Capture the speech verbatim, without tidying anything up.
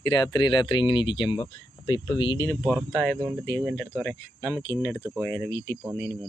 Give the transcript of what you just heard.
രാത്രി രാത്രി ഇങ്ങനെ ഇരിക്കുമ്പോൾ. അപ്പോൾ ഇപ്പോൾ വീടിന് പുറത്തായതുകൊണ്ട് ദേവ് എന്റെ അടുത്ത് പറയും, നമുക്ക് ഇന്നടുത്ത് പോയാലോ വീട്ടിൽ പോകുന്നതിന് മുമ്പ്.